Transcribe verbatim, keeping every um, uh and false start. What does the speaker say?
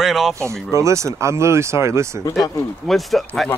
Ran off on me, bro. Bro, listen, I'm literally sorry. Listen. Where's my food? What's the? Where's my